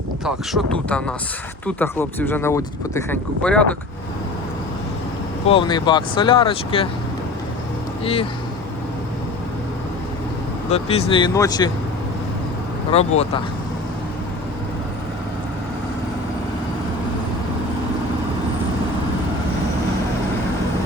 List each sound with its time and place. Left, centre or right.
0.3 s speech: centre
5.5 s speech: centre
8.0 s speech: centre
10.7 s speech: centre
12.9 s speech: centre